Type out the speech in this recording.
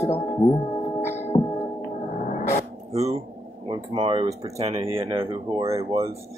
Who? Who? When Kimahri was pretending he didn't know who Jorge was.